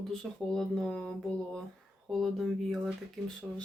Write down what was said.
Дуже холодно було, холодом віяло таким, що.